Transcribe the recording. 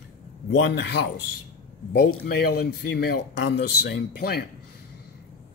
One house, both male and female on the same plant.